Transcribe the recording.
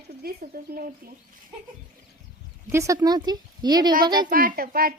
दिसतच नव्हती. दिसत नव्हती. येडे बघायचं ना. पाट पाट.